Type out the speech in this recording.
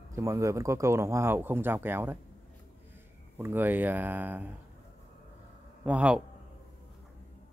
Thì mọi người vẫn có câu là hoa hậu không dao kéo đấy. Một người hoa hậu.